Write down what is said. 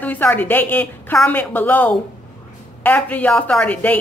We started dating. Comment below after y'all started dating.